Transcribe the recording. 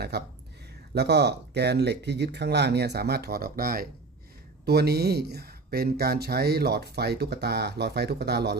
นะครับ แล้วก็แกนเหล็กที่ยึดข้างล่างเนี่ยสามารถถอดออกได้ ตัวนี้เป็นการใช้หลอดไฟตุ๊กตา หลอดไฟตุ๊กตาหลอด